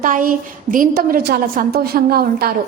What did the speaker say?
దీంతో మీరు చాలా సంతోషంగా ఉంటారు.